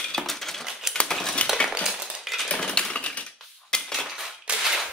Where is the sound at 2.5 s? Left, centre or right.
Left.